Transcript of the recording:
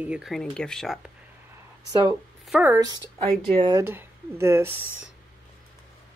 Ukrainian gift shop. So first I did this.